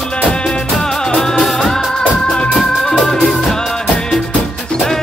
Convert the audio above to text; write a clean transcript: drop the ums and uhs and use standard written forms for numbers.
लैला, हर कोई चाहे तुझसे।